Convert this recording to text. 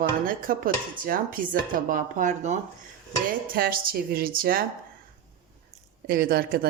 Tabağını kapatacağım. Pizza tabağı pardon. Ve ters çevireceğim. Evet arkadaşlar.